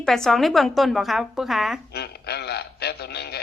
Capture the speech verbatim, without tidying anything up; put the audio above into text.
แปดสองในเบื้องต้นบอกคะปู่คะ อืมนั่นล่ะแต่ตัวหนึงก็